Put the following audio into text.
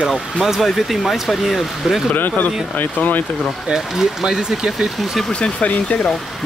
Mas vai ver, tem mais farinha branca do que farinha. Ah, então não é integral. É, mas esse aqui é feito com 100% de farinha integral.